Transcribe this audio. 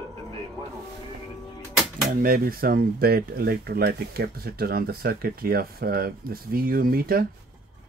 And maybe some bad electrolytic capacitor on the circuitry of this VU meter.